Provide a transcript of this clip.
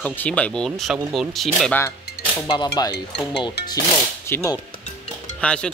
0974 644 973 0337 01 91 91. Hai số.